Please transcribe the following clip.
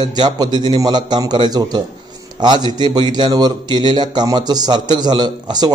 ज्या पद्धतीने मला काम करायचं होतं, आज इथे बघितल्यावर केलेल्या कामाचं सार्थक झालं असं.